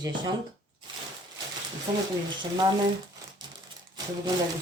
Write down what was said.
I co my tu jeszcze mamy? To wygląda, jakby